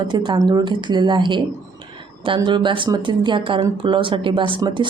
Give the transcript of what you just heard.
तांदूळ घेतलेला आहे. तांदूळ बासमतीच घ्या, कारण पुलावसाठी बासमतीच.